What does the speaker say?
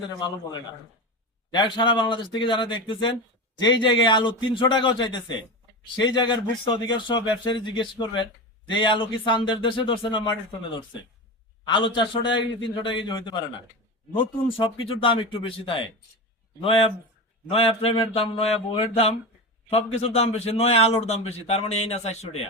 ভালো বলে না। যাই হোক, সারা বাংলাদেশ থেকে যারা দেখতেছেন, যেই জায়গায় আলু 300 টাকাও চাইতেছে, সেই জায়গার ভোক্তা অধিকার সহ ব্যবসায়ী জিজ্ঞেস করবেন যে এই আলু কি চান্দের দেশে ধরছে না মাটির তলে ধরছে। আলু 400 টাকা কেজি, 300 টাকা কেজি হইতে পারে না। নতুন সবকিছুর দাম একটু বেশি থাকে। নয়া নয়া প্রেমের দাম, নয়া বউয়ের দাম, সবকিছুর দাম বেশি, নয়া আলুর দাম বেশি। তার মানে এই না 400 টাকা।